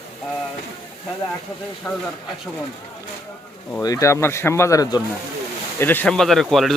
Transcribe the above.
6800 থেকে 7100 পর্যন্ত। ও, এটা আপনার শ্যামবাজারের জন্য। এটা শ্যামবাজারের কোয়ালিটি।